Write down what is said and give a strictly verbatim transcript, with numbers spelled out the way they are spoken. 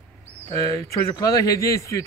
Ee, çocuklara hediye istiyor.